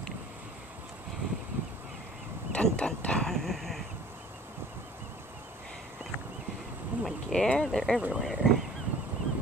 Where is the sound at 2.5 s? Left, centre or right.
Centre.